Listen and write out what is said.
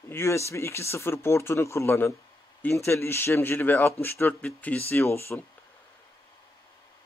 USB 2.0 portunu kullanın. Intel işlemcili ve 64 bit PC olsun.